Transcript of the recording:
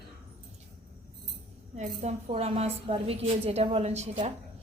একদম পোড়া মাছ বারবিকিউ যেটা বলেন সেটা।